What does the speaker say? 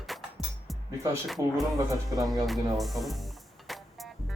Bir kaşık bulgurun da kaç gram geldiğine bakalım.